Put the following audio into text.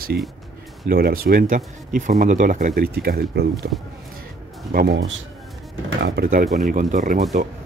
Así lograr su venta, informando todas las características del producto. Vamos a apretar con el control remoto.